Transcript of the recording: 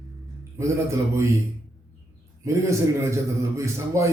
மிதுனத்தில் போய் மிருகசீரிட நட்சத்திரத்தில் போய் செவ்வாய்.